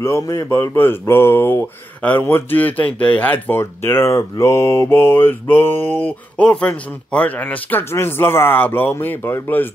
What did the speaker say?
Blow me, boys, blow. And what do you think they had for dinner? Blow, boys, blow. Old friends from heart and a Scotsman's lover. Blow me, boys, blow.